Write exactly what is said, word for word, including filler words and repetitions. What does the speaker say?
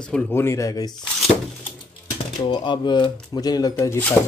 Successful हो नहीं रहेगा इस, तो अब मुझे नहीं लगता है जीत पाएगा।